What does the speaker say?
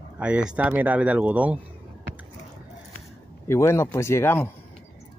Ahí está, mira, de algodón. Y bueno, pues llegamos.